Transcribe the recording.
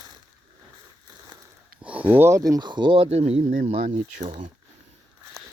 Ходим, ходим і нема нічого.